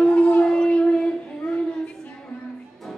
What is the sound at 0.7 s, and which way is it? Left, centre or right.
Child singing, centre.